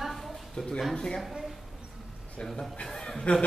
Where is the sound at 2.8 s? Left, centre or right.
Left.